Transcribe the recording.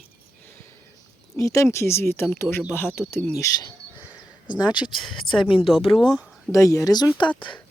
І там ті звітам теж багато темніше. Значить, це міндобриво дає результат.